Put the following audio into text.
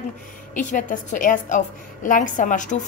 Ich werde das zuerst auf langsamer Stufe